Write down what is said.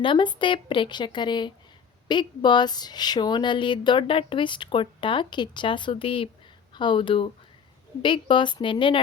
ನಮಸ್ತೆ ಪ್ರೇಕ್ಷಕರೇ, big boss ಶೋನಲ್ಲಿ ದೊಡ್ಡ ಟ್ವಿಸ್ಟ್ ಕೊಟ್ಟ ಕಿಚ್ಚ ಸುದೀಪ್. ಹೌದು, ಬಿಗ್ ಬಾಸ್ ನಿನ್ನೆ.